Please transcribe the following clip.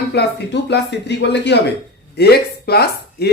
Plus C two plus C three করলে কি হবে? X plus.